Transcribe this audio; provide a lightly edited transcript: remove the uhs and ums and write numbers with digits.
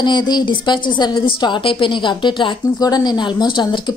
అనేది డిస్పాచెస్ అనేది స్టార్ట్ అయిపోయినాయి కాబట్టి ట్రాకింగ్ కూడా నేను ఆల్మోస్ట్ అందరికీ.